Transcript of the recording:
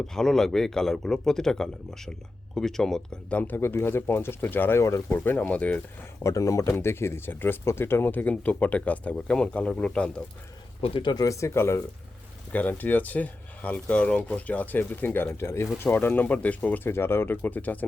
ভালো লাগবে এই কালারগুলো, প্রতিটা কালার মাশাআল্লাহ খুবই চমৎকার। দাম থাকবে 2050। তো যারাই অর্ডার করবেন, আমাদের অর্ডার নম্বরটা আমি দেখিয়ে দিচ্ছি। ড্রেস প্রত্যেকটার মধ্যে কিন্তু দোপাট্টায় কাজ থাকবে, কেমন? কালারগুলো টান দাও। প্রতিটা ড্রেসই কালার গ্যারান্টি আছে, হালকা রং কষ যা আছে এভরিথিং গ্যারান্টি। আর এই হচ্ছে অর্ডার নাম্বার। দেশ প্রবাস থেকে যারা অর্ডার করতে চাচ্ছেন।